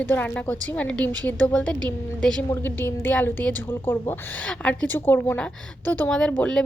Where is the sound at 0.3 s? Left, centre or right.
Centre.